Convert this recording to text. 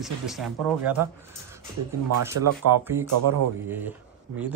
इसे डिस्टेम्पर हो गया था, लेकिन माशाल्लाह काफ़ी कवर हो गई है ये। उम्मीद।